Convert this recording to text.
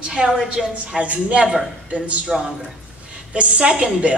Intelligence has never been stronger. The second bill.